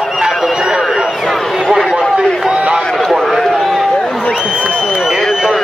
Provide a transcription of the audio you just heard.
Athens area, 21 feet, 9 1/4 inches. In third.